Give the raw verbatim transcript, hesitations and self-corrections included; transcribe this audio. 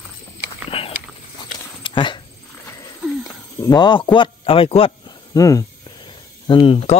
ฮะ บ่กวดเอาไว้กวดอืม อืมก็